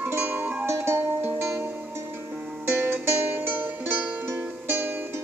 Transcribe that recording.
(no speech)